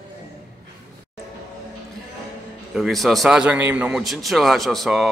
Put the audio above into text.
여기서 사장님 너무 친절하셔서.